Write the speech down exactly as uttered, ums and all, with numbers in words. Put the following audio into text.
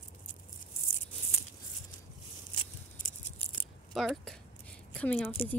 Bark coming off is